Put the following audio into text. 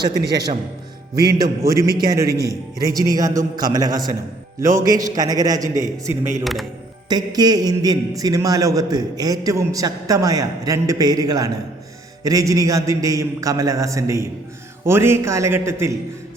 വർഷത്തിന് ശേഷം വീണ്ടും ഒരുമിക്കാനൊരുങ്ങി രജനീകാന്തും കമലഹാസനും ലോകേഷ് കനകരാജിന്റെ സിനിമയിലൂടെ. തെക്കേ ഇന്ത്യൻ സിനിമാ ലോകത്ത് ഏറ്റവും ശക്തമായ രണ്ട് പേരുകളാണ് രജനീകാന്തിന്റെയും കമലഹാസന്റെയും. ഒരേ കാലഘട്ടത്തിൽ.